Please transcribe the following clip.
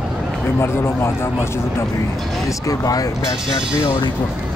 ये मर्दुल माता मस्जिद नबवी, इसके बैक साइड पे और एक।